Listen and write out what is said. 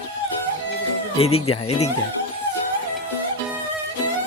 এই দিক দিয়ে, এদিক দিয়ে।